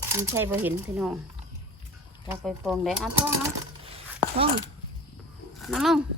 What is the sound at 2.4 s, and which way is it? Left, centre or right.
Speech, centre.